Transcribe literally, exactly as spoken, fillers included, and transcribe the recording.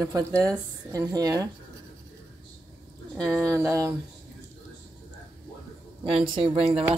Put this in here, and um, I'm going to bring the rest.